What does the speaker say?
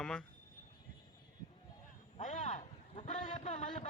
అమ్మా. అయ్యా, ఇప్పుడే చెప్పా మళ్ళీ.